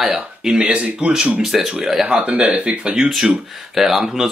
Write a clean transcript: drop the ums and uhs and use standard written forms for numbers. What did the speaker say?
Ejer en masse guldtuben statuetter. Jeg har den der, jeg fik fra YouTube, da jeg ramte.